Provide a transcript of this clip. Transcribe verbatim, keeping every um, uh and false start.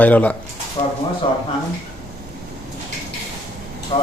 แล้วล่ะ สอดหัวสอดหาง สอด